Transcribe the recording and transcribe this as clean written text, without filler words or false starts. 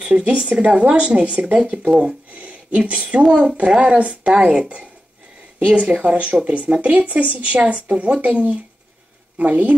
Здесь всегда влажно и всегда тепло. И все прорастает. Если хорошо присмотреться сейчас, то вот они, малины.